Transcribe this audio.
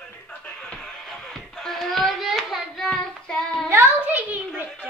No taking pictures.